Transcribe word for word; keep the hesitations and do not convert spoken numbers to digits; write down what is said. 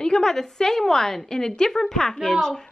And you can buy the same one in a different package No.